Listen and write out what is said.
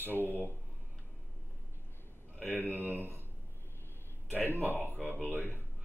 Saw in Denmark, I believe.